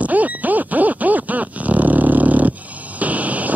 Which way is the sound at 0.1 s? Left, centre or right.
Right.